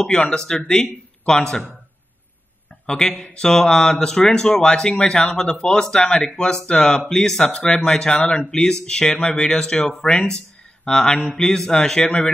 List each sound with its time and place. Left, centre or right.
0.0 s speech: centre
2.9 s speech: centre